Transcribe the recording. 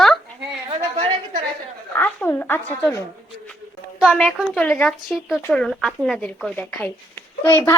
আসুন, আচ্ছা চলুন। তো আমি এখন চলে যাচ্ছি, তো চলুন আপনাদেরকেও দেখাই। তো এই।